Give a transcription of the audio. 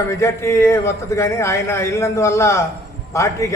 Majority వస్తుంది కానీ ఆయన వెళ్ళినందువల్ల పార్టీ.